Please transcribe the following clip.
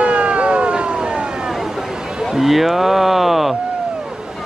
Yo.